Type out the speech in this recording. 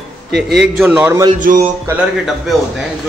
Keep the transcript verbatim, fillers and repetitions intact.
कि एक जो नॉर्मल जो कलर के डब्बे होते हैं, जो।